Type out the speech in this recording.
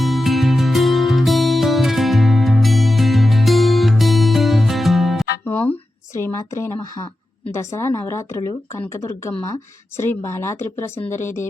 ఓం శ్రీమాత్రే నమః. దసరా నవరాత్రులు కనకదుర్గమ్మ శ్రీ బాలా త్రిపుర సుందరీదేవి.